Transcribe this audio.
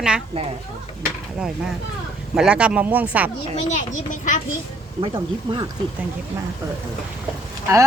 นะ แน่ อร่อยมากเหมือนแล้วก็มะม่วงสับ ยิบไหมเนี่ยยิบไหมคะพริก ไม่ต้องยิบมากสิ ตั้งเยอะมาก เออเออ